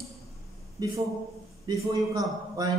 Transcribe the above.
Before you come. ඔයා.